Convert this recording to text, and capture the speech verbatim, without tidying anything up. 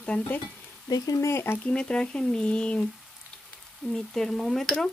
Déjenme, aquí me traje mi, mi termómetro.